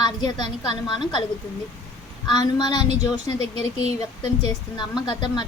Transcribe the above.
పారిజాతానికి అనుమానం కలుగుతుంది. ఆ అనుమానాన్ని జ్యోత్స్న దగ్గరికి వ్యక్తం చేస్తుంది. అమ్మ గతం.